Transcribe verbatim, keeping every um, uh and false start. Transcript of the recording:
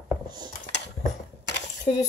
So just